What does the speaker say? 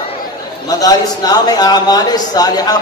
मदारिस नाम आमाल सालिहा।